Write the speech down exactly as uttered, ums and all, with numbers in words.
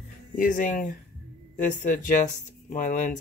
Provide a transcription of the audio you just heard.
Using this to adjust my lens.